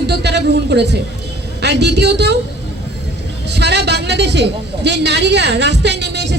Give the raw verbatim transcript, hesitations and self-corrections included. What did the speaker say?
উদ্যোগ তারা গ্রহণ করেছে। আর দ্বিতীয়ত, সারা বাংলাদেশে যে নারীরা রাস্তায় নেমে এসেছে।